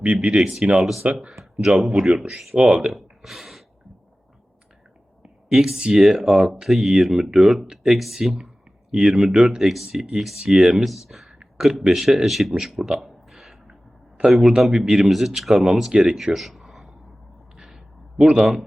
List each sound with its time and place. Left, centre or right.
0.0 s speech: right
1.4 s speech: centre
2.6 s speech: centre
2.9 s gasp: centre
5.5 s speech: centre
9.6 s a man's voice: centre
17.6 s a sound: centre